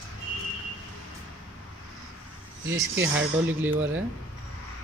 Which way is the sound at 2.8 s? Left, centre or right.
Centre.